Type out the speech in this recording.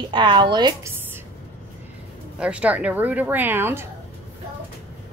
Alex. They're starting to root around.